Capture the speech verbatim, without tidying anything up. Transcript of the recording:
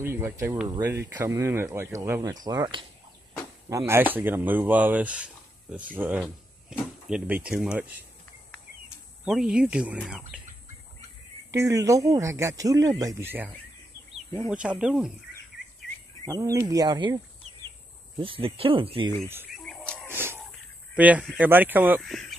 Like they were ready to come in at like eleven o'clock. I'm actually gonna move all this. This is uh, getting to be too much. What are you doing out? Dear Lord, I got two little babies out. You know what y'all doing? I don't need to be out here. This is the killing fields. But yeah, everybody come up.